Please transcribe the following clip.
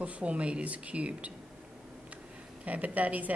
For 4 metres cubed. Okay, but that is